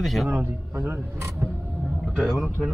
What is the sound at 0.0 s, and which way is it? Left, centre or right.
Speech, centre.